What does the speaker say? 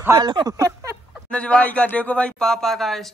खा लो। अनुज भाई का देखो भाई, पापा का।